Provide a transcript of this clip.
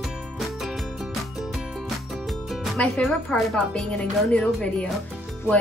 My favorite part about being in a GoNoodle video